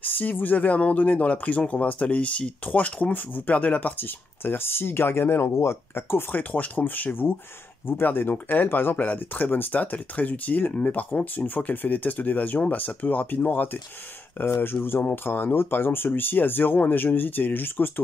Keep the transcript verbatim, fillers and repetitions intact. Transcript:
Si vous avez à un moment donné dans la prison qu'on va installer ici trois Schtroumpfs, vous perdez la partie. C'est-à-dire si Gargamel en gros a, a coffré trois Schtroumpfs chez vous, vous perdez. Donc elle, par exemple, elle a des très bonnes stats, elle est très utile, mais par contre, une fois qu'elle fait des tests d'évasion, bah, ça peut rapidement rater. Euh, je vais vous en montrer un autre. Par exemple, celui-ci a zéro en ingéniosité, il est juste costaud.